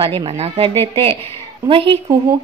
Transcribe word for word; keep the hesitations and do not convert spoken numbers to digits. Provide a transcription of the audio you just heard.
वाले मना कर देते। वही कुहू।